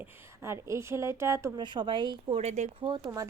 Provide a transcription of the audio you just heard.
আর এই সেলাইটা তোমরা সবাই করে দেখো, তোমাদের।